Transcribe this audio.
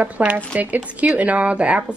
Plastic. It's cute and all. The apples.